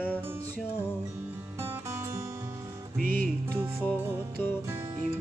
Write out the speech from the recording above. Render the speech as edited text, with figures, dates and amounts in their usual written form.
Vi tu foto y.